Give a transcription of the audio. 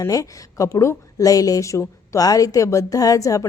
અને કપડું લઈ લઈશું. તો આ રીતે બધા જ આપણે.